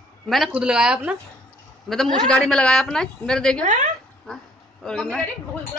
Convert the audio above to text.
मैंने खुद लगाया अपना, मैं तो मूछ दाढ़ी में लगाया अपना, मेरे देखिए। हाँ, और मैं।